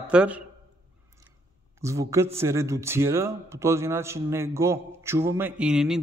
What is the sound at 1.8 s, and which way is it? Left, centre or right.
Speech, centre.